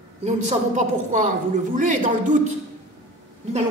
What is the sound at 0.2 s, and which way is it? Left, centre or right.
A woman's voice, right.